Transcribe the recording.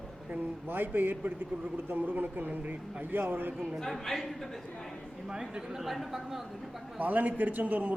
என் வாய்ப்பை ஏற்படுத்தி கொடுத்த முருகனுக்கும் நன்றி, ஐயா அவர்களுக்கும் நன்றி. பழனி திருச்செந்தூர்.